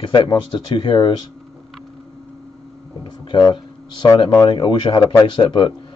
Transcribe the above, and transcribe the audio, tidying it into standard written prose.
Effect Monster, 2 heroes. Wonderful card. Cynet Mining. I wish I had a playset, but